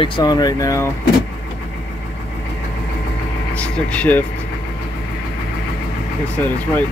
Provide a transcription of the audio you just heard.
Brakes on right now. Stick shift. Like I said, it's right